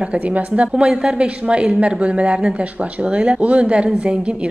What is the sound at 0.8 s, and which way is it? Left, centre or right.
Speech, centre.